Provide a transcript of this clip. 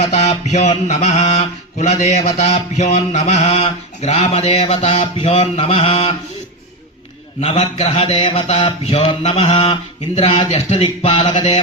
దేవతాభ్యో నమః. కులదేవతాభ్యో నమః. గ్రామదేవతాభ్యో నమః. నవగ్రహదేవతాభ్యో నమః. ఇంద్రాద్యష్టదిక్పాలక.